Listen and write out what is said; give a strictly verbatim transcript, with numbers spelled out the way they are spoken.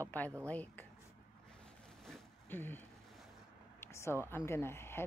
By the lake. So I'm gonna head.